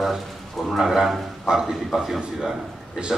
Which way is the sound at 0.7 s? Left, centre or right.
Centre.